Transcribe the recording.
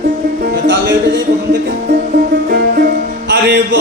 তাহলে ওইটা যাই প্রথম থেকে। আরে।